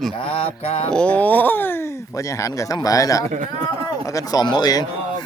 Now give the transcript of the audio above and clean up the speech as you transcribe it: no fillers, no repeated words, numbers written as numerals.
ครับครับ โอ้ย พ่อใหญ่หันก็สำบายละ พากันซ่อมเอาเอง